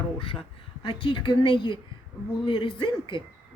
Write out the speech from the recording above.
Хороша. А тільки в неї були резинки.